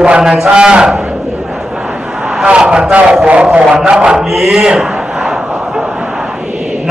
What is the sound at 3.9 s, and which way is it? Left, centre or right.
Speech, centre.